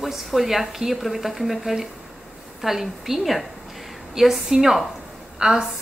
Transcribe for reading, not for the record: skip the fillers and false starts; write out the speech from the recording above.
Vou esfoliar aqui, aproveitar que a minha pele tá limpinha. E assim, ó, as